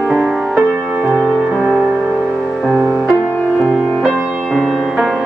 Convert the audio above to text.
(no speech)